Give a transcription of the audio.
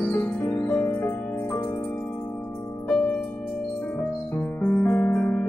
(no speech)